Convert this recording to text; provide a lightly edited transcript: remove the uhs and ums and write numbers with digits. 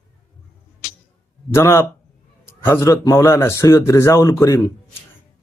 জনাব হজরত মাওলানা সৈয়দ রেজাউল করিম।